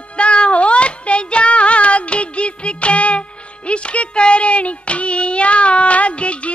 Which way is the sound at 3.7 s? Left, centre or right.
Left.